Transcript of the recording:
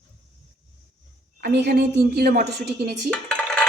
আমি এখানে 3 কিলো মটরশুঁটি কিনেছি।